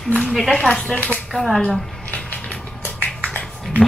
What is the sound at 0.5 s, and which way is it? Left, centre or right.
Speech, left.